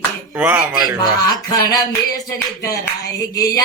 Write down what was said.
વાહ, મારી વાહ. માખણ મિશ્રી ધરાઈ ગયા.